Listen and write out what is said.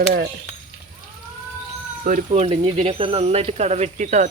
ഒരു പൂണ്ട്. ഇനി ഇതിനൊക്കെ നന്നായിട്ട് കടവെട്ടി.